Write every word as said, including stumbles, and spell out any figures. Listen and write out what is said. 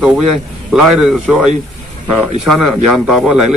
ꯇꯧꯕ ꯌꯥꯏ, ꯂꯥꯏꯔꯁꯨ ꯑꯩ ꯏꯁꯥꯅ ꯒ꯭ꯌꯥꯟ ꯇꯥꯕ ꯂꯥꯏꯔꯤꯛ।